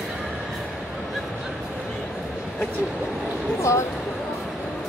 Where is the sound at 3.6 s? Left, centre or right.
Left.